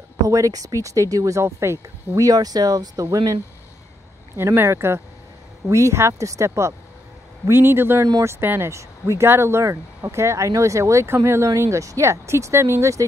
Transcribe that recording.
Poetic speech they do is all fake. We ourselves, the women in America, we have to step up. We need to learn more Spanish. We got to learn, okay? I know they say, well, they come here to learn English. Yeah, teach them English. They